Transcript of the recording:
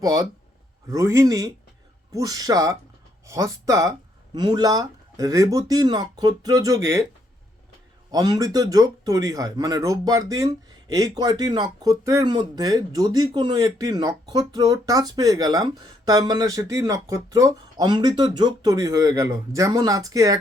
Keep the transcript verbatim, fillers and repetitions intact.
পদ, রোহিণী, পুষ্যা, হস্তা, মূলা, রেবতী নক্ষত্র যোগে অমৃত যোগ তৈরি হয়। মানে রোববার দিন এই কয়টি নক্ষত্রের মধ্যে যদি কোনো একটি নক্ষত্র টাচ পেয়ে গেলাম, তার মানে সেটি নক্ষত্র অমৃত যোগ তৈরি হয়ে গেল। যেমন আজকে এক।